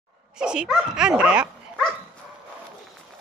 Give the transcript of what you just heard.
Sì, Andrea.